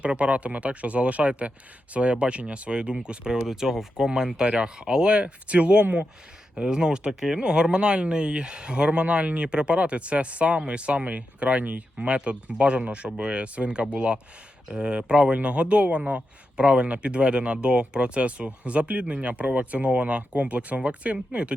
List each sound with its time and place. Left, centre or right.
0.0 s a man's voice: right
3.3 s speech: centre; by 6.1 s right
6.6 s a man's voice: centre; by 11.8 s right
11.9 s a man's voice: right